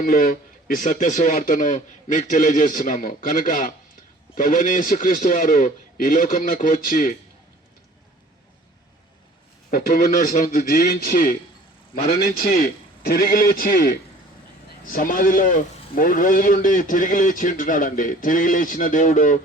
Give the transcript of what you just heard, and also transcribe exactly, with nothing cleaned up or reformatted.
లో ఈ సత్య సువార్తను మీకు తెలియజేస్తున్నాము. కనుక ప్రభువైన యేసుక్రీస్తు వారు ఈ లోకంనకు వచ్చి ముప్పై మూడున్నర సంవత్సరం జీవించి, మరణించి, తిరిగి లేచి, సమాధిలో మూడు రోజులుండి తిరిగి లేచి ఉంటున్నాడండి. తిరిగి లేచిన దేవుడు.